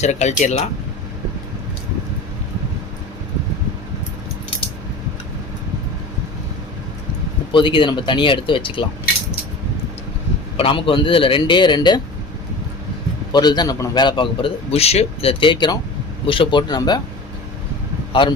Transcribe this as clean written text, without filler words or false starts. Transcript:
கழட்டிடலாம். இப்போதைக்கு இதை நம்ம தனியாக எடுத்து வச்சுக்கலாம். இப்போ நமக்கு வந்து இதில் ரெண்டே ரெண்டு பொருள் தான் நம்ம வேலை பார்க்க போகிறது. புஷ்ஷு, இதை தேய்க்கிறோம். புஷ்ஷை போட்டு நம்ம.